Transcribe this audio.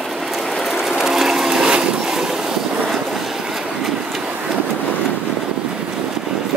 (no speech)